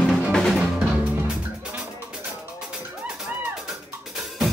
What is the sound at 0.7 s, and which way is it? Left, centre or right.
Music, centre.